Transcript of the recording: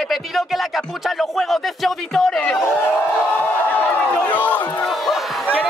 Repetido que la capucha en los juegos de ese auditores.